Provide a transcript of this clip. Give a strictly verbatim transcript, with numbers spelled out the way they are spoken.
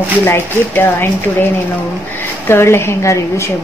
You like it. And today నేను third lehenga review.